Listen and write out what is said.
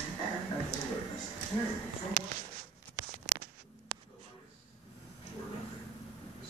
And mental alertness. New from The lightest or nothing.